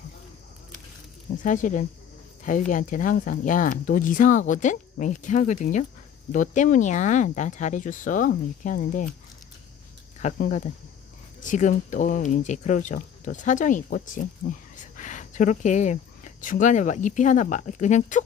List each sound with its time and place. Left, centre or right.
1.3 s speech: left
10.2 s speech: left